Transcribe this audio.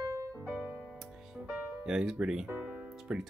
Yeah, he's pretty.